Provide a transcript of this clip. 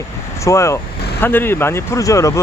좋아요. 하늘이 많이 푸르죠, 여러분.